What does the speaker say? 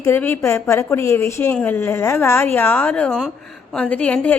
கிருபை பெறக்கூடிய விஷயங்களில் வேறு யாரும் வந்துட்டு எந்த.